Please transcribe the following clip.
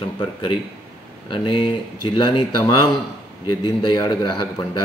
સંપર્ક કરી અને જિલ્લાની તમામ જે દીનદયાળ ગ્રાહક ભંડાર.